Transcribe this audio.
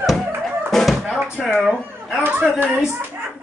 Alto, Altovise.